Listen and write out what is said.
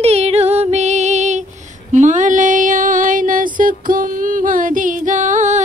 மலையாய் நசுக்கும் அதிகாரம்.